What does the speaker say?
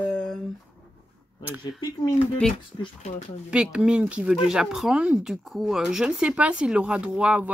Ouais, j'ai Pikmin Deluxe que je prends à la fin du mois. Pikmin qui veut déjà prendre. Du coup, je ne sais pas s'il aura droit.